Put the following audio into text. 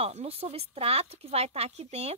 No substrato que vai estar aqui dentro.